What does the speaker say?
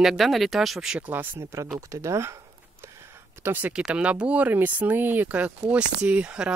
Иногда налетаешь вообще классные продукты, да. Потом всякие там наборы, мясные, кости.